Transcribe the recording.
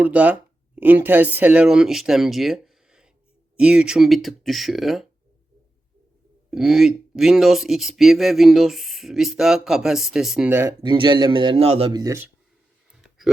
Burada Intel Celeron işlemci, i3'ün bir tık düşüğü, Windows XP ve Windows Vista kapasitesinde güncellemelerini alabilir.